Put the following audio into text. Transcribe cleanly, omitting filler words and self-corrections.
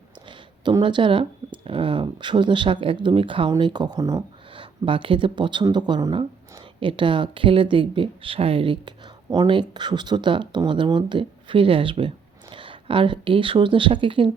তোমরা যারা সজনে শাক একদমই খাও নেই কখনো বা খেতে পছন্দ করো না, এটা খেলে দেখবে শারীরিক অনেক সুস্থতা তোমাদের মধ্যে ফিরে আসবে। আর এই সজনে শাকে কিন্তু।